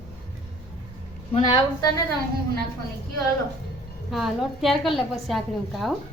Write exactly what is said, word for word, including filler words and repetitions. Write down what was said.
મને આવડતા ને તમે હું નાખવાની કયો હાલો. હા, લોટ તૈયાર કરી લે પછી આગળ હું કહું.